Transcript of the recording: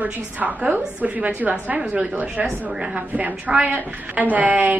Torchy's Tacos, which we went to last time. It was really delicious, so we're gonna have the fam try it. And then